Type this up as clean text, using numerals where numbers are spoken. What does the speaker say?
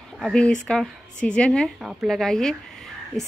अभी इसका सीज़न है, आप लगाइए।